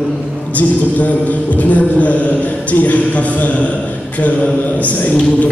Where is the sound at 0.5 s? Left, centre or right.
Left.